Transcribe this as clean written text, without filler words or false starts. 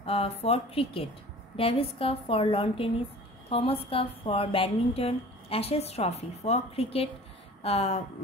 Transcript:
For cricket, Davis Cup for lawn tennis, Thomas Cup for badminton, Ashes Trophy for cricket.